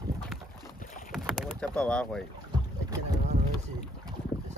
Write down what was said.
Lo voy a echar para abajo ahí. Hay que a ver si.